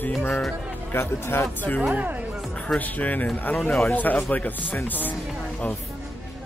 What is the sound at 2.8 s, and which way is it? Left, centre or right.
Speech, left.